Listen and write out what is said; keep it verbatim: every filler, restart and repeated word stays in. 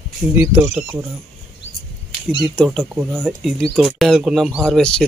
ఇది తోటకూర, ఇది తోటకూర, ఇది తోట అనుకున్నాం హార్వెస్ట్.